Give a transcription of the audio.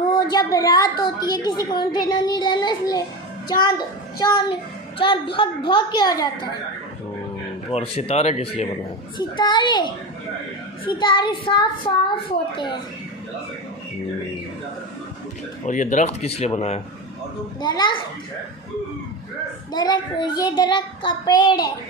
वो जब रात होती है किसी को अंधेरा नहीं रहना, इसलिए चांद चांद चांद भाग भाग के आ जाता है। और सितारे किस लिए बनाए? सितारे साफ साफ होते हैं। और ये दरख्त किस लिए बनाया? दरख्त ये दरख्त का पेड़ है।